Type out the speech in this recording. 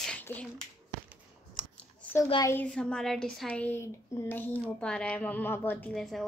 So guys हमारा decide नहीं हो पा रहा है, मम्मा बहुत ही वैसे।